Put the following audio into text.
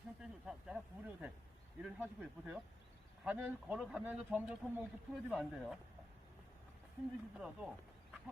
힘 빼시고 자, 약간 구부려도 돼. 이를 하시고 보세요. 가면서 걸어가면서 점점 손목 이렇게 풀어지면 안 돼요. 힘드시더라도.